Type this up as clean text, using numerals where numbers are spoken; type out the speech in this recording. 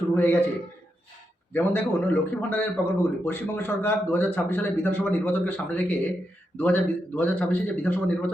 শুরু হয়ে গেছে। যেমন দেখুন, লক্ষ্মী ভাণ্ডারের প্রকল্পগুলি পশ্চিমবঙ্গ সরকার 2026 সালে বিধানসভা নির্বাচনকে সামনে রেখে 2026-এ যে বিধানসভা নির্বাচন।